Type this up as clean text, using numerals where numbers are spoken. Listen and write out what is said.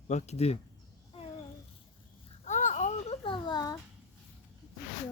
Bak gidiyor. Evet. Aa oldu baba.